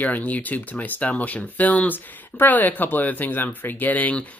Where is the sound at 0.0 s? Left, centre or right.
Left.